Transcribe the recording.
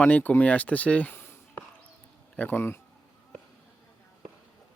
পানি কমিয়ে আসতেছে এখন।